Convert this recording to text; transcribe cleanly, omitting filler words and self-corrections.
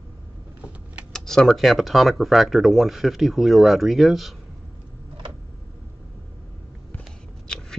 Summer Camp Atomic Refractor to 150, Julio Rodriguez.